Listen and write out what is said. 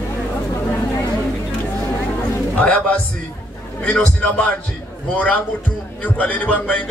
Haya basi, mino sina manji, voyo rangu tu ni ukaleni pvamwenga.